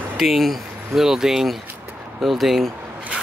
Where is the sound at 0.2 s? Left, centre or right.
Centre.